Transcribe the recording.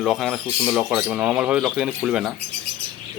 Lock এখানে খুব সুন্দর লক করা আছে, মানে নর্মালভাবে লকটা কিন্তু খুলবে না।